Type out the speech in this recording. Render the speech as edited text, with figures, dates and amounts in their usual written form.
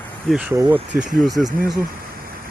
І що, от ці шлюзи знизу.